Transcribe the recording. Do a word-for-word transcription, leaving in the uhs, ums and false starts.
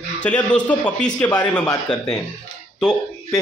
चलिए अब दोस्तों पपीज़ के बारे में बात करते हैं। तो।